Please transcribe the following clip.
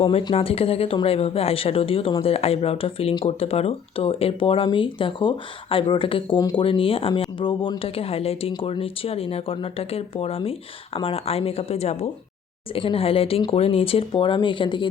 Pomade না থেকে থাকে তোমরা এভাবে আইশ্যাডো দিয়েও তোমাদের আইব্রাউটা ফিলিং করতে পারো। তো এরপর আমি দেখো আইব্রোটাকে কোম করে নিয়ে আমি ব্রো বোনটাকে হাইলাইটিং করে নিচ্ছি আর ইনার কর্নারটাকে। এরপর আমি আমার আই মেকআপে যাব। এখানে হাইলাইটিং করে নিয়েছি। এরপর আমি এখান থেকে